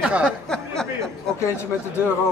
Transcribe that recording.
Ook eentje met de deur.